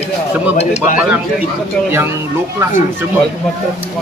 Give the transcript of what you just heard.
Semua barang-barang yang low class semua.